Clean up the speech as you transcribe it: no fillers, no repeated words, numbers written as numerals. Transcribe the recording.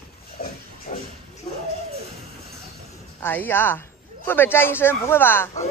哎呀，会不会沾一身？不会吧？